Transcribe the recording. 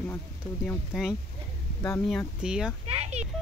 Tudinho tem da minha tia.